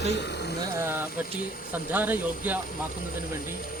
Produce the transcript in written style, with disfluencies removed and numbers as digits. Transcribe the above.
വെട്ടി സഞ്ചാരയോഗ്യമാക്കുന്നതിന് വേണ്ടി.